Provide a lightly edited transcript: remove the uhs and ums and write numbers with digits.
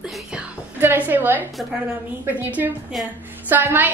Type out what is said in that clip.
There we go. Did I say what? The part about me. With YouTube? Yeah. So I might